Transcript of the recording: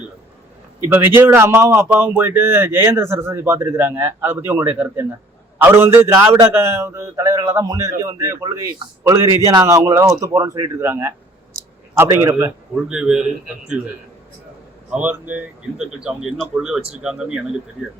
இப்ப விஜயோட அம்மாவும் அப்பாவும் போயிட்டு ஜெயேந்திர சரஸ்வதி பார்த்துருக்காங்க. அதை பத்தி உங்களுடைய கருத்து என்ன? அவர் வந்து திராவிட தலைவர்களை தான் முன்னிறுத்தி வந்து கொள்கை ரீதியா நாங்க அவங்கள தான் ஒத்து போறோம்னு சொல்லிட்டு இருக்காங்க. அப்படிங்கிறப்ப கொள்கை வேறு, பக்தி வேறு. அவருங்க எந்த கட்சி, அவங்க என்ன கொள்கை வச்சிருக்காங்கன்னு எனக்கு தெரியாது.